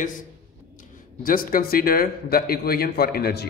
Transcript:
Just consider the equation for energy.